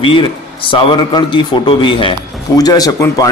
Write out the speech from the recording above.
वीर सावरकर की फोटो भी है। पूजा शकुन।